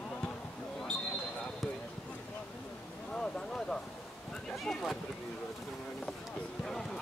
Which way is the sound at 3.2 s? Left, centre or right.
Centre.